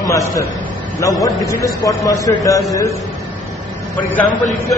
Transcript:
Master. Now what Digital Spotmaster does is, for example, if you are